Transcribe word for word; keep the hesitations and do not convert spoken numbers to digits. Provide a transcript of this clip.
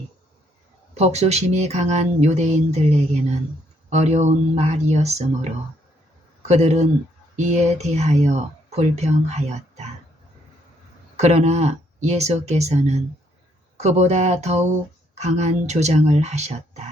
복수심이 강한 유대인들에게는 어려운 말이었으므로 그들은 이에 대하여 불평하였다. 그러나 예수께서는 그보다 더욱 강한 주장을 하셨다.